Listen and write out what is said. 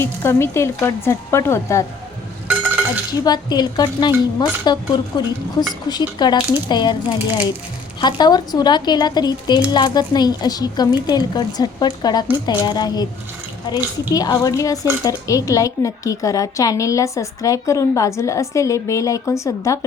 कमी तेलकट झटपट होतात. अजिबात तेलकट नाही, मस्त कुरकुरीत खुसखुशीत कडाकणी तयार झाली आहेत. हातावर चुरा केला तरी तेल लागत नाही अशी कमी तेलकट झटपट कडाकणी तयार आहेत. रेसिपी आवडली असेल तर एक लाईक नक्की करा. चॅनेलला सबस्क्राईब करून बाजूला असलेले बेल आयकॉनसुद्धा.